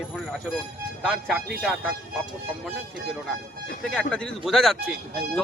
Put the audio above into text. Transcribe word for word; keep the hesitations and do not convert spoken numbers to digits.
ধরনের আচরণ, তার চাকরিটা, তার প্রাপ্য সম্মানটা সে পেল না। এর থেকে একটা জিনিস বোঝা যাচ্ছে।